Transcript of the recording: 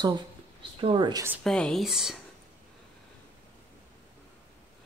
Of storage space.